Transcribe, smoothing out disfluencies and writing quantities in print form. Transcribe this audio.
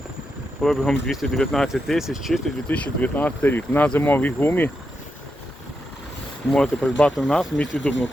Пробігом 219 тисяч, чистий 2019 рік. На зимовій гумі можете придбати у нас в місті Дубно.